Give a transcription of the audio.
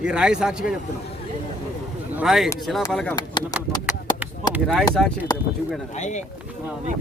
ఈ రాయి సాక్షిగా చెప్తున్నాం. రాయి శిలాఫలకం, ఈ రాయి సాక్షి చూపాను.